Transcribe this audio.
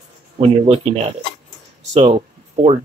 when you're looking at it. So board.